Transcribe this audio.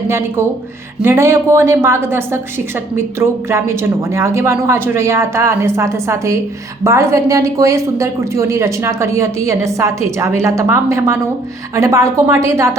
વૈજ્ઞાનિકો, નિર્ણાયકો અને માર્ગદર્શક શિક્ષક મિત્રો, ગ્રામ્યજનો અને આગેવાનો હાજર રહ્યા હતા. અને સાથે સાથે બાળ વૈજ્ઞાનિકોએ સુંદર કૃતિઓની રચના કરી હતી અને સાથે જ આવેલા તમામ મહેમાનો અને બાળકો માટે દાતા.